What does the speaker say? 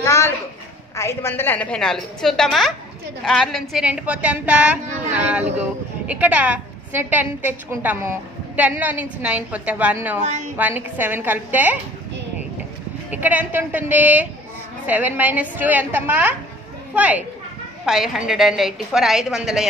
4. 584. చూద్దామా? 6 నుంచి 2 పోతే ఎంత? 4. ఇక్కడ 10 తెచ్చుకుంటాము. 10లో నుంచి 9 పోతే 1, 1కి 7 కలిపితే 8. ఇక్కడ ఎంత ఉంటుంది? 7 - 2 ఎంతమ్మా? 5. 584. 500.